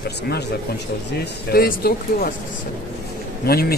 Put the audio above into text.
Персонаж закончил здесь. То есть друг Веласкеса. Но они вместе.